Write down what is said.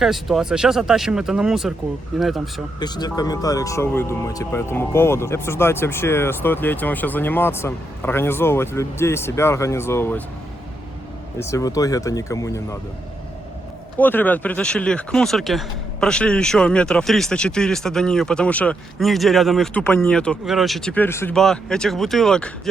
Такая ситуация. Сейчас оттащим это на мусорку, и на этом все. Пишите в комментариях, что вы думаете по этому поводу. И обсуждайте вообще, стоит ли этим вообще заниматься, организовывать людей, себя организовывать, если в итоге это никому не надо. Вот, ребят, притащили их к мусорке. Прошли еще метров 300-400 до нее, потому что нигде рядом их тупо нету. Короче, теперь судьба этих бутылок.